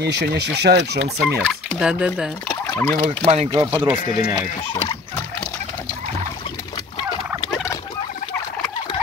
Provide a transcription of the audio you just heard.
Еще не ощущают, что он самец. Да-да-да. Они его как маленького подростка гоняют еще.